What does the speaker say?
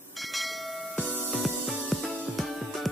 (no speech)